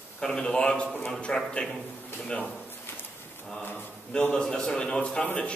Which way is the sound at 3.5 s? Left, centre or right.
Left.